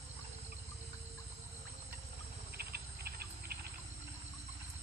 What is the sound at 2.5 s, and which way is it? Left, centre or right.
Cricket, right.